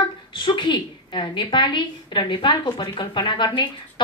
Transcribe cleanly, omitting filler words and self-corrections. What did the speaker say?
सुखी नेपाली र नेपालको परिकल्पना गर्ने।